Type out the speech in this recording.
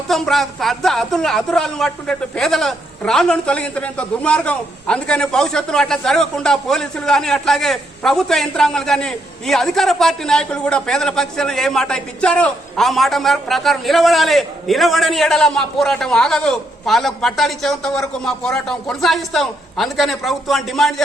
మొత్తం అదురాలను పట్టుకునే పేదల రాళ్లను తొలగించడం ఎంతో దుర్మార్గం. అందుకని భవిష్యత్తులో అట్లా జరగకుండా పోలీసులు కానీ అట్లాగే ప్రభుత్వ యంత్రాంగాలు కానీ ఈ అధికార పార్టీ నాయకులు కూడా పేదల పక్షాన ఏ మాట అయితే ఇచ్చారో ఆ మాట ప్రకారం నిలబడాలి. నిలబడని ఎడల మా పోరాటం ఆగదు. వాళ్ళకు పట్టాలు ఇచ్చేంత వరకు మా పోరాటం కొనసాగిస్తాం. అందుకని ప్రభుత్వాన్ని డిమాండ్.